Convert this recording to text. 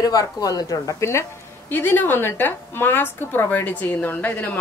ഒരു വർക്ക് വന്നിട്ടുണ്ട്. പിന്നെ ഇതിന് വന്നിട്ട് മാസ്ക് പ്രൊവൈഡ് ചെയ്യുന്നുണ്ട്. ഇതിന്.